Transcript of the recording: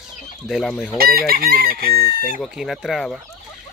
De las mejores gallinas que tengo aquí en la traba.